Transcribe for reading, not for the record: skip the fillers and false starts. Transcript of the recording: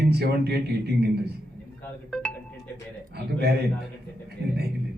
78 18 ನಿಂದ್ರಿಸಿ. ನಿಮ್ಮ ಕಾಲಘಟ್ಟದ ಕಂಟೆಂಟೇ ಬೇರೆ. ಅದು ಬೇರೆ. ಕಾಲಘಟ್ಟೆ ಬೇರೆ. ಇಲ್ಲ.